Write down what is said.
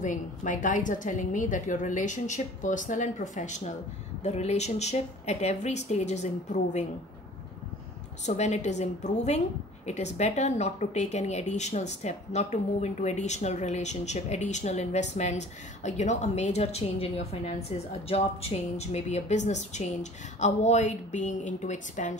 My guides are telling me that your relationship, personal and professional, the relationship at every stage is improving. So when it is improving, it is better not to take any additional step, not to move into additional relationship, additional investments, a major change in your finances, a job change, maybe a business change. Avoid being into expansion.